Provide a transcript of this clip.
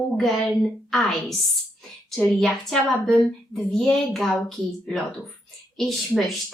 Kugeln Eis, czyli ja chciałabym dwie gałki lodów. Ich möchte.